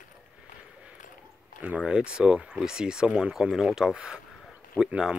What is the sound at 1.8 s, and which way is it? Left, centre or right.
Speech, centre.